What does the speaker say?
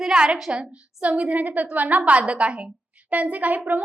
आरक्षण संविधानाच्या तत्वांना बाधक आहे. त्यांचे काही प्रमुख